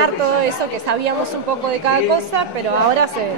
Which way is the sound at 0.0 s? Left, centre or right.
Right.